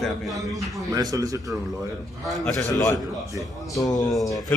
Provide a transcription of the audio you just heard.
मैं सोलिसिटर हूँ, लॉयर हूँ। अच्छा, लॉयर। जी। तो।